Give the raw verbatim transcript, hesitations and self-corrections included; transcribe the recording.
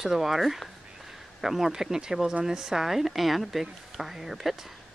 To the water. Got more picnic tables on this side and a big fire pit.